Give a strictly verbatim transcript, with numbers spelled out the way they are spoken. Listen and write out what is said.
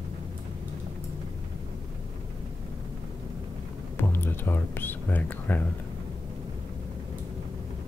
Bondetorps vägskäl.